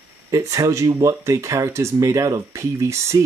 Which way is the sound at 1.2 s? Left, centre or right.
Right.